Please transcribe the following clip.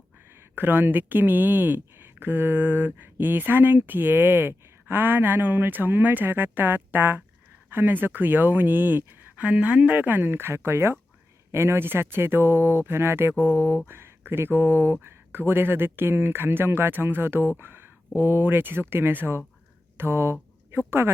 그런 느낌이 이 산행 뒤에 아, 나는 오늘 정말 잘 갔다 왔다 하면서 그 여운이 한 한 달간은 갈걸요? 에너지 자체도 변화되고 그리고 그곳에서 느낀 감정과 정서도 오래 지속되면서 더 효과가.